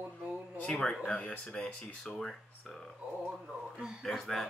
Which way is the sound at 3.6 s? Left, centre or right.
Centre.